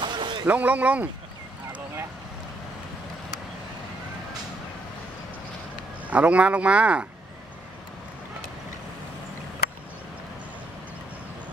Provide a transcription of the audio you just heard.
ลงลงลง ลงแล้ว เอาลงมาลงมา